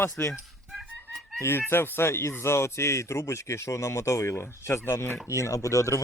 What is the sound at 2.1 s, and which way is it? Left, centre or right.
Speech, left.